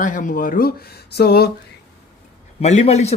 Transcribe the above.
అమ్మవారు. సో మళ్ళీ మళ్ళీ.